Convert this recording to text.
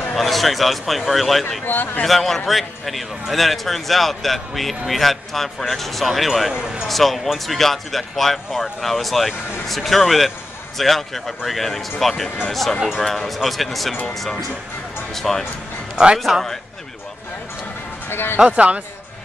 On the strings. I was playing very lightly because I didn't want to break any of them. And then it turns out that we had time for an extra song anyway. So once we got through that quiet part and I was like secure with it, I was like, I don't care if I break anything, so fuck it. And I just started moving around. I was hitting the cymbal and stuff, so it was fine. All right, Tom. It was all right. I think we did well. Oh, Thomas.